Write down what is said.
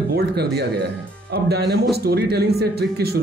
Bold कर दिया गया है। अब dynamo story telling से ट्रिक की।